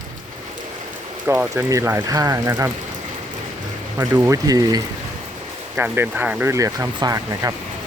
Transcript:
ก็จะมีหลายท่านะครับ มาดูวิธี การเดินทางด้วยเรือข้ามฟากนะครับ